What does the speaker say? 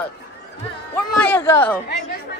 Where Maya go?